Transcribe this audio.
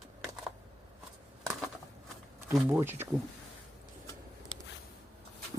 Ту бочечку.